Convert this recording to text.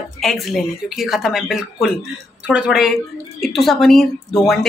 Eggs लेने क्योंकि ये ख़त्म है बिल्कुल। थोड़े थोड़े इतू सा पनीर, 2 अंडे।